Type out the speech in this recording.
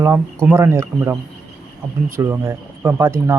குமரன் இருக்கும் இடம் அப்படின்னு சொல்லுவாங்க. இப்போ பார்த்தீங்கன்னா.